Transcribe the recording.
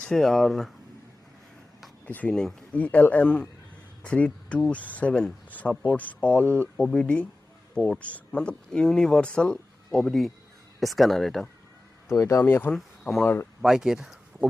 আর কিছুই নেই। ELM 327 supports all OBD ports, মতলব universal OBD scanner এটা। তো এটা আমি এখন আমার বাইকের।